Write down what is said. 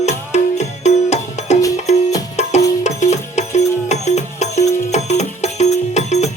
(no speech)